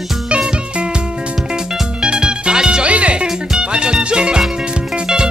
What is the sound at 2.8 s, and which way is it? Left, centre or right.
Music, right.